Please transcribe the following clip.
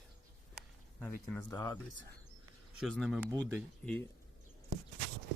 Навіть і не здогадується, що з ними буде і.